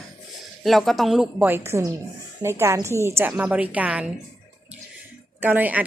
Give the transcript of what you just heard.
เราก็ต้องลุกบ่อยขึ้นในการที่จะมาบริการ ก็เลยอัด